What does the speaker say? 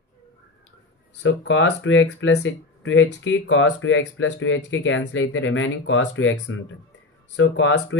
So cos 2x plus 2హెచ్కి cos 2x plus 2హెచ్కి cancel అయితే remaining cos 2x ఉంటుంది. So cos two